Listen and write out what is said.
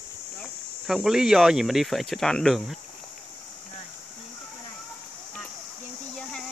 Không có lý do gì mà đi phải cho ăn đường hết.